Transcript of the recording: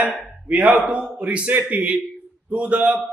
We have to reset it to the